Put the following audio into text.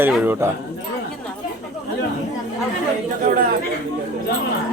വീഴും കേട്ടോ.